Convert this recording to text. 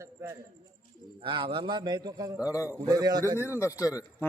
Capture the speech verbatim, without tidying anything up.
ಅದೆಲ್ಲ ಮೈ. ಬೇಡ, ಕುಡಿಯೋ ನೀರಿಂದ ಅಷ್ಟೇ ರೀ.